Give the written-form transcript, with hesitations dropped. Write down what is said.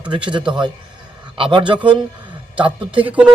রিক্সা যেতে হয়। আবার যখন চাঁদপুর থেকে কোনো